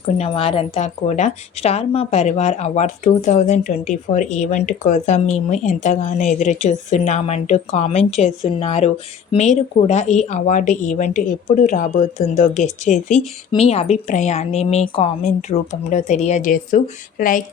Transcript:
కున్న వారంతా కూడా స్టార్ మా పరివార్ అవార్డ్స్ 2024 ఈవెంట్ కోసం మేము ఎంతగానో ఎదురు చూస్తున్నామంటూ కామెంట్ చేస్తున్నారు. మీరు కూడా ఈ అవార్డు ఈవెంట్ ఎప్పుడు రాబోతుందో గెస్ చేసి మీ అభిప్రాయాన్ని మీ కామెంట్ రూపంలో తెలియజేస్తూ లైక్.